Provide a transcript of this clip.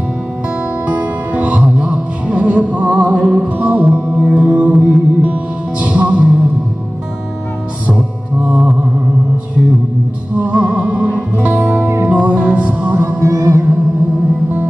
하얗게 밝아온 유리창에 쏟아 지운다 너의 사랑에.